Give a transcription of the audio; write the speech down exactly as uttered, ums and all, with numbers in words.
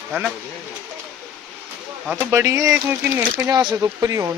है ना। हाँ तो बड़ी है, एक में कितनी पचास से तो ऊपर ही होनी।